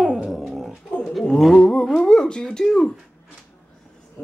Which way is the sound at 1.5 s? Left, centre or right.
Centre.